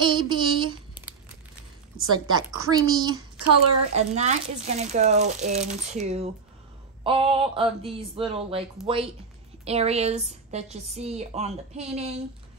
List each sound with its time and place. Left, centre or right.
0.0 s speech: centre
2.1 s speech: centre
3.3 s a woman's voice: right
3.9 s speech: centre
9.7 s speech: centre